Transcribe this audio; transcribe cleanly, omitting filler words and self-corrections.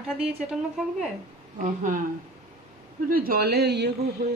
আঠা দিয়ে চেটানো থাকবে। ও হ্যাঁ, একটু জলে ইয়ে হয়ে।